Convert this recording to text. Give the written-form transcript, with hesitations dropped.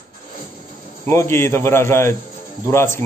Многие это выражают дурацким.